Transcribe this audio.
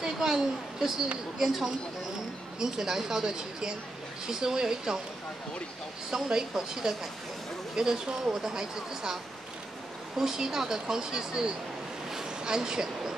这段就是烟囱停止燃烧的期间，其实我有一种松了一口气的感觉，觉得说我的孩子至少呼吸到的空气是安全的。